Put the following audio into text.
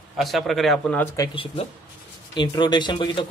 अशा प्रकारे आपण आज काय काय शिकलो? इंट्रोडक्शन बघितलं.